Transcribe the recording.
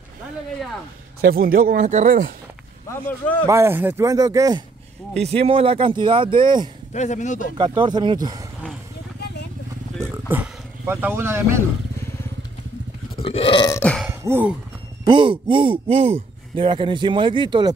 Dale, ya. Se fundió con esa carrera. Vamos, Rock. Vaya, les cuento que hicimos la cantidad de 13 minutos. 14 minutos. Sí. Falta una de menos. De verdad que no hicimos el grito.